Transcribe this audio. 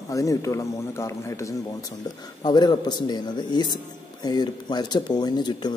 അതിന് ചുറ്റുമുള്ള 3 carbon hydrogen bonds ഉണ്ട്. അവരെ റെപ്രസെൻറ്റ് ചെയ്യുന്നത് ഈ ഒരു വരച്ച പോയിന്റിന് ചുറ്റും.